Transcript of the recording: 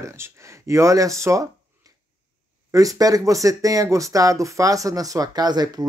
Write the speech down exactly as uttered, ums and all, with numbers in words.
E olha só, eu espero que você tenha gostado, faça na sua casa aí pro